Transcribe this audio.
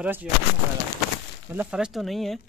फर्श जो है ना हमारा, मतलब फर्श तो नहीं है।